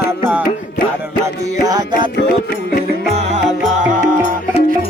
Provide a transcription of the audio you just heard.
কার লাগিয়া গাঁথো ফুলের মালা।